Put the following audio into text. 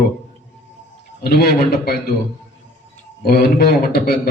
ಅನುಭವ ಮಂಟಪ ಎಂಬ.